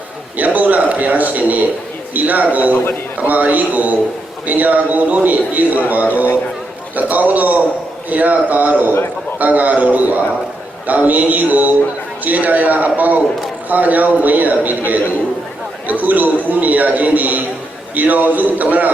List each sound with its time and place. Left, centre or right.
0.3 s a man's voice: right
6.9 s a man's voice: right